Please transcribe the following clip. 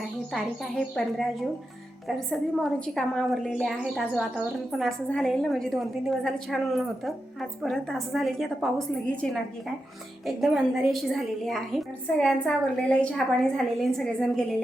आहे. तारीख आहे 15 जून. तर सगळी मॉर्निंगची कामं आवरलेली आहेत. आज वातावरण पण असं झालेलं, म्हणजे 2-3 दिवस झाले छान ऊन होतं. आज परत असं झालं की आता पाऊस लगेच येणार की काय, एकदम अंधारी अशी झालेली आहे. तर सगळ्यांचं आवरलेलं आहे, चहा पाणी झालेले आणि सगळेजण गेलेले.